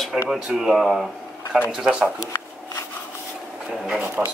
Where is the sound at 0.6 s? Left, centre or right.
Centre.